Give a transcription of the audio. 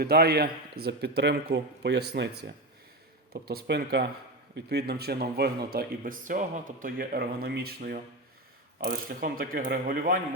Відповідає за підтримку поясниці. Тобто спинка відповідним чином вигнута і без цього, тобто є ергономічною. Але шляхом таких регулювань.